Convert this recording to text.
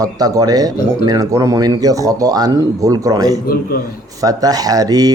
হত্যা করে মুমিনান কোনো মুমিনকে খতাআন ভুলক্রমে, ফাতাহরিরু।